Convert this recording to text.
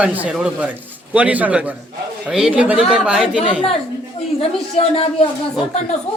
છે રોડ ઉપર જ. કોની દુકાન? ઉપર. હવે એટલી બધી કઈ માહિતી નહીં. રમેશ. સરપંચનો શું?